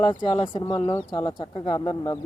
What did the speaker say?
చాలా చాలా సినిమాల్లో చాలా చక్కగా అందరిని.